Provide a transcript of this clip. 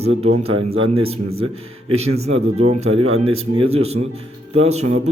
Doğum tarihinizi, anne isminizi, eşinizin adı, doğum tarihi ve anne ismini yazıyorsunuz. Daha sonra bu